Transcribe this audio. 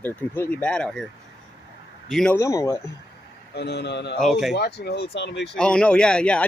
They're completely bad out here. Do you know them or what? Oh, no. Oh, okay. I was watching the whole time to make sure. Oh, no, yeah.